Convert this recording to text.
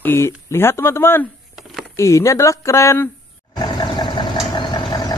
Lihat teman-teman, ini adalah kren.